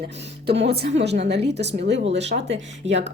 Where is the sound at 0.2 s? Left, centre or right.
Right.